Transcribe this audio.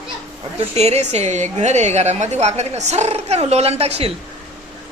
तो टेरेस आहे, घर आहे, घरामध्ये वाकडा तिकडे सर का लोलान टाकशील.